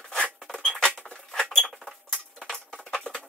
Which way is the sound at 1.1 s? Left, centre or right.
Centre.